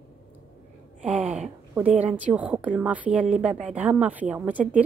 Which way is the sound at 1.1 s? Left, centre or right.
Right.